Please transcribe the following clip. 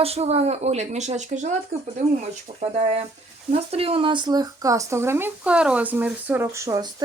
Ваша увага, огляд мішечка жилетки, подивимось, що попадає. На столі у нас легка 100 грамівка, розмір 46.